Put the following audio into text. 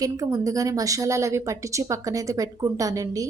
చికెన్కి ముందుగానే మసాలాలు అవి పట్టించి పక్కనైతే పెట్టుకుంటానండి.